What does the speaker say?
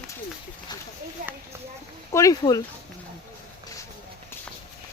কড়ি ফুল।